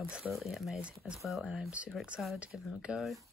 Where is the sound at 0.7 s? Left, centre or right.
Centre.